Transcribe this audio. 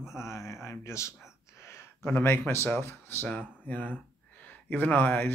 I'm just going to make myself. So, you know, even though I